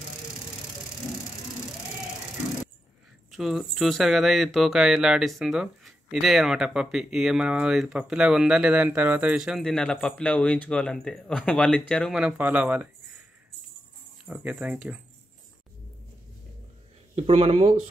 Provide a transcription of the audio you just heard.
చూసారు కదా ఇది తోక ఎలా ఆడిస్తుందో, ఇదే అనమాట పప్పి. ఇక మనం ఇది పప్పిలాగా ఉందా లేదా అని తర్వాత విషయం, దీన్ని అలా పప్పిలా ఊహించుకోవాలంతే. వాళ్ళు ఇచ్చారు, మనం ఫాలో అవ్వాలి. Okay, thank you. ఇప్పుడు మనము